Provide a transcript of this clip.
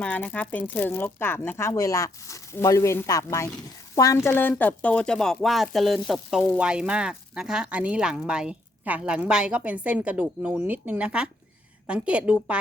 มานะคะ เป็นเชิงลกกาบนะคะ เวลาบริเวณกาบใบ ความเจริญเติบโตจะบอกว่าเจริญเติบโตไวมากนะคะ อันนี้หลังใบค่ะ หลังใบก็เป็นเส้นกระดูกนูนนิดนึงนะคะ สังเกตดูปลาย